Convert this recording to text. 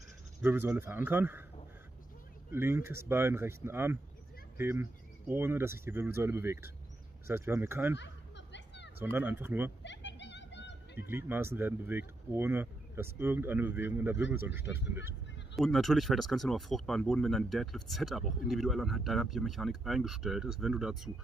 Wirbelsäule verankern, linkes Bein, rechten Arm heben, ohne dass sich die Wirbelsäule bewegt. Das heißt, wir haben hier keinen, sondern einfach nur die Gliedmaßen werden bewegt, ohne dass irgendeine Bewegung in der Wirbelsäule stattfindet. Und natürlich fällt das Ganze nur auf fruchtbaren Boden, wenn dein Deadlift-Setup auch individuell anhand deiner Biomechanik eingestellt ist. Wenn du dazu